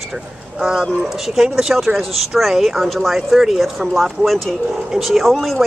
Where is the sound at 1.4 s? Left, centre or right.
Centre.